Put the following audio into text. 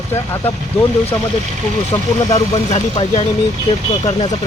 तर आता 2 दिवसामध्ये संपूर्ण दारू बंद झाली पाहिजे आणि मी ते करण्याचा प्रयत्न.